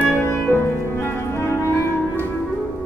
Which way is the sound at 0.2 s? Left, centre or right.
Left.